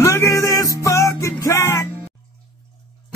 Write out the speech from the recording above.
Look at this fucking cat!